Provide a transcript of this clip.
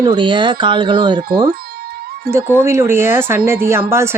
கால்களும் இருக்கும். இந்த கோவிலுடைய சன்னதி அம்பாள்.